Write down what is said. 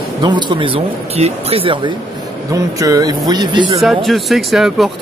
Dans votre maison qui est préservée. Donc, et vous voyez visuellement. Et ça, Dieu sait que c'est important.